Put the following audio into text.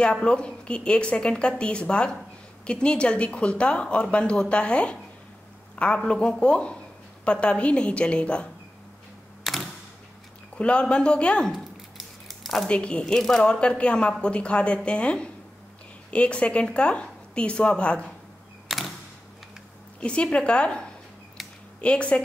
आप लोग कि 1 सेकंड का 30 भाग कितनी जल्दी खुलता और बंद होता है, आप लोगों को पता भी नहीं चलेगा। खुला और बंद हो गया। अब देखिए एक बार और करके हम आपको दिखा देते हैं। 1 सेकंड का 30वां भाग। इसी प्रकार 1 सेकंड।